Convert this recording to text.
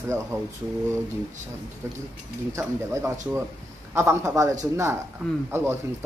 Lo ho chu gingcha um bel, ahivang chu, avang phat val le chun na, alolhing.